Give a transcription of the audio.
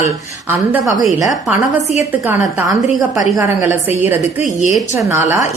அந்த வகையில பணவசியத்துக்கான தாந்திரிக பரிகாரங்களை செய்யறதுக்கு ஏற்ற நாளா